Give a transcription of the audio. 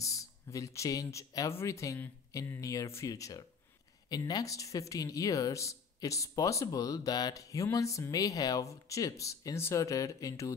Will change everything in near future. In next 15 years, it's possible that humans may have chips inserted into